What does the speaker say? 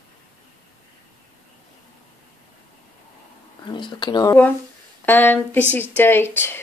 And it's looking all right. This is day